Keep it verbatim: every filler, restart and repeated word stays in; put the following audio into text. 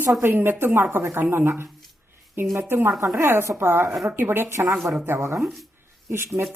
ಸ್ವಲ್ಪ ಹಿಂಗೆ ಮೆತ್ತಗೆ ಮಾಡ್ಕೋಬೇಕು ಅನ್ನನ. ಹಿಂಗೆ ಮೆತ್ತಗೆ ಮಾಡ್ಕೊಂಡ್ರೆ ಸ್ವಲ್ಪ ರೊಟ್ಟಿ ಬಡಿಯೋಕೆ ಚೆನ್ನಾಗಿ ಬರುತ್ತೆ ಅವಾಗ. ಇಷ್ಟು ಮೆತ್ತ.